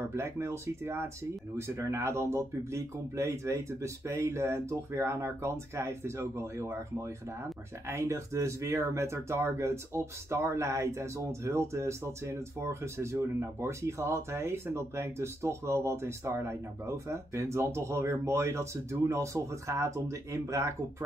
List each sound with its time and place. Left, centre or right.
0.1 s speech: right